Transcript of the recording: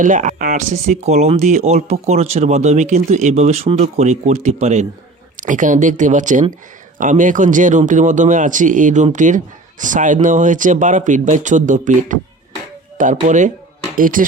RCC কলম দিয়ে অল্প খরচের মাধ্যমে কিন্তু এভাবে সুন্দর করে করতে পারেন। এখানে দেখতে পাচ্ছেন আমি এখন যে রুমটির মাধ্যমে আছি, এই রুমটির সাইজ নেওয়া হয়েছে 12 feet by 14 fit. তারপরে এটির